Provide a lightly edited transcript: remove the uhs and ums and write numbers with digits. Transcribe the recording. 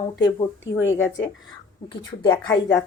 উঠে ভর্তি হয়ে গেছে, কিছু দেখাই যাচ্ছে।